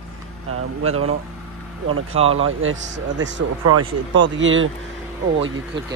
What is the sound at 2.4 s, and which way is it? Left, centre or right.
Speech, right.